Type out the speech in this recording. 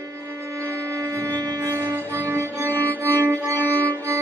(no speech)